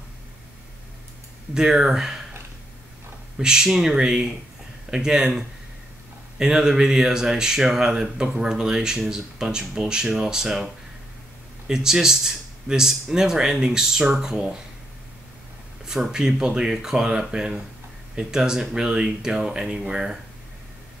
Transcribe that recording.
Their machinery, again, in other videos I show how the Book of Revelation is a bunch of bullshit also. It's just this never-ending circle for people to get caught up in. It doesn't really go anywhere.